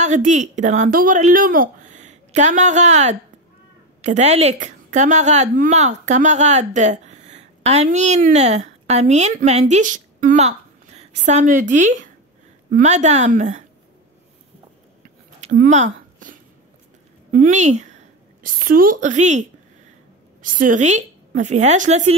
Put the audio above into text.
Mardi. إذا غندور على le mot. Camarade كذلك camarade ma camarade. Amine، Amine ما عنديش ma. Samedi madame ma. Mi souris، souris ما فيهاش la.